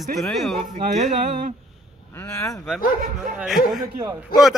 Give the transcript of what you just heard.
Estranho, eu fiquei. Aí, né? Ah, vai mais, vai. Coisa aqui, ó. Ô,